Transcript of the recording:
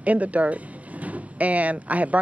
In the dirt, and I had burned.